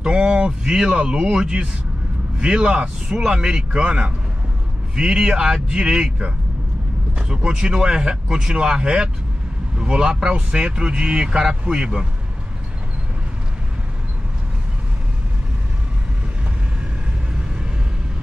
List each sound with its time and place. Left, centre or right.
0.0 s speech: centre
3.1 s speech: centre
3.5 s speech: right
7.2 s speech: centre